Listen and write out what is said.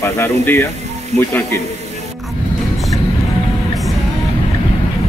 Pasar un día muy tranquilo.